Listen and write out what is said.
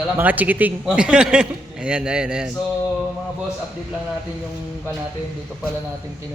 Mga chikiting. Ayan, ayan, ayan. So mga boss, update lang natin yung natin. Dito pala natin.